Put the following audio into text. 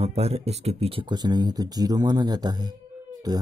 पर इसके पीछे कुछ नहीं है तो 0 माना जाता है। तो।